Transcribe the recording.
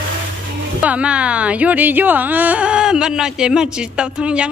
Mà vô đi vô, bên nó chỉ mà chỉ tao thằng.